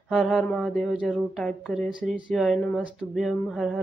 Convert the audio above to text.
हर हर महादेव जरूर टाइप करें। श्री शिवाय नमस्तुभ्यम हर हर।